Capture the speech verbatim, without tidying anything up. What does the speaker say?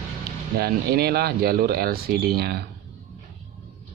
Dan inilah jalur L C D-nya.